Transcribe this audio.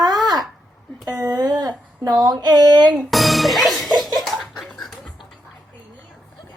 เออ น้องเอง